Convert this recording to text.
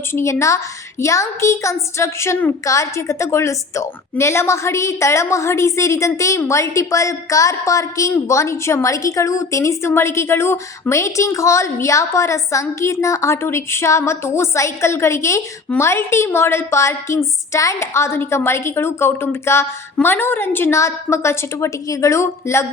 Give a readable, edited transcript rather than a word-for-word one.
ಯೋಜನೆಯನ್ನ ಯಾಂಕಿ ಕನ್ಸ್ಟ್ರಕ್ಷನ್ ಕಾರ್ಯಗತಗೊಳಿಸಿತು. ನೆಲಮಹಡಿ, ತಳಮಹಡಿ ಸೇರಿದಂತೆ multiple car parking, ವಾಣಿಜ್ಯ ಮಳಿಗೆಗಳು, ತಿನಿಸು ಮಳಿಗೆಗಳು, ಮೀಟಿಂಗ್ ಹಾಲ್, ವ್ಯಾಪಾರ ಸಂಕೀರ್ಣ, ಆಟೋ ರಿಕ್ಷಾ ಮತ್ತು ಸೈಕಲ್ಗಳಿಗೆ multi model parking stand, ಆಧುನಿಕ ಮಳಿಗೆಗಳು, ಕೌಟುಂಬಿಕ ಮನೋರಂಜನಾತ್ಮಕ ಚಟುವಟಿಕೆಗಳು.